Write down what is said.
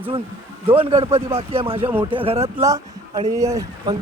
अजून दोन गणपती बाकी आहे माझ्या मोठ्या घरातला आणि.